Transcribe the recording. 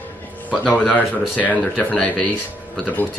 But no, there's what I was saying, they're different IVs, but they're both